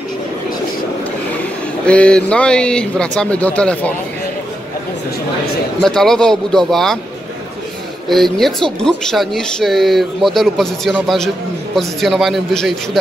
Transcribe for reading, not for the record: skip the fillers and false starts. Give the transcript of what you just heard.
No i wracamy do telefonu. Metalowa obudowa, nieco grubsza niż w modelu pozycjonowanym wyżej w siódemce.